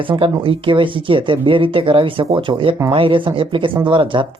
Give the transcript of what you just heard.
Ration કાર્ડનું e KYC છે તે બે રીતે કરાવી શકો છો. એક my ration application દ્વારા જાતે.